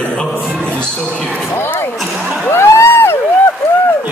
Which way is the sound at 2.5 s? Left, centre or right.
Left.